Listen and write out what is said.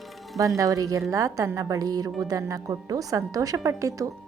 ಬಂದವರಿಗೆಲ್ಲ ತನ್ನ ಬಳಿ ಇರುವುದನ್ನು ಕೊಟ್ಟು ಸಂತೋಷಪಟ್ಟಿತು.